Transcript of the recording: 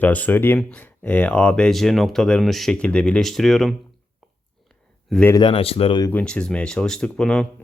Söyleyeyim. ABC noktalarını şu şekilde birleştiriyorum. Verilen açılara uygun çizmeye çalıştık bunu.